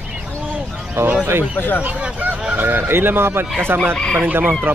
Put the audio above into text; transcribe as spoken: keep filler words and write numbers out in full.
Okay. Pa siya. Ayan. Eh, ilan mga pan- kasama paninda mo, tropa?